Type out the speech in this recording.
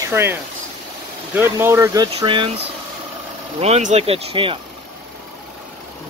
Trans. Good motor, good trans. Runs like a champ.